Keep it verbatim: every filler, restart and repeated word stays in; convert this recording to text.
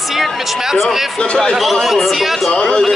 Mit Schmerzgriffen, ja, natürlich war das vorher schon klar, weil